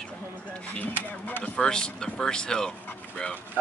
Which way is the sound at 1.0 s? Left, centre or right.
Left.